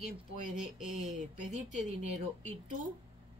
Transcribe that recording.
Alguien puede pedirte dinero y tú